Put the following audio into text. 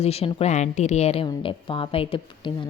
Position కూడా యాంటీరియరే ఉండే. పాప అయితే పుట్టింది.